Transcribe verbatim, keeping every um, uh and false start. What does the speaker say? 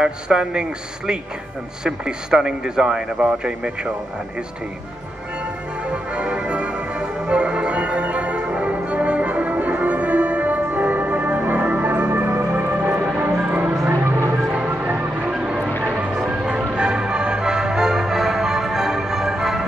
Outstanding, sleek and simply stunning design of R J Mitchell and his team.